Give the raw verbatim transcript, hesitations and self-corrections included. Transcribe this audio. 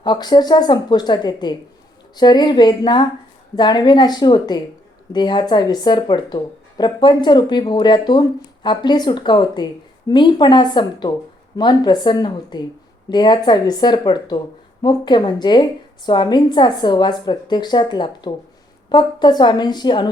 अक्षरशः संपुष्टात येते. शरीर वेदना जाणवेनाशी होते. देहाचा विसर पडतो. प्रपंचरूपी भोवऱ्यातून आपली सुटका होते. मीपणा संपतो. मन प्रसन्न होते. देहाचा विसर पडतो. मुख्य म्हणजे स्वामींचा सहवास प्रत्यक्षात लाभतो. फक्त स्वामींशी अनु.